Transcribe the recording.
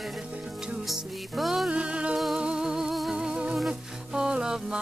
to sleep alone. All of my